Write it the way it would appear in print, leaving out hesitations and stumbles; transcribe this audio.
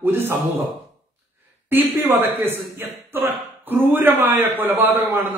ഒരു സമൂഹം. TP വധക്കേസ് എത്ര ക്രൂരമായ കൊലപാതകമാണെന്ന്.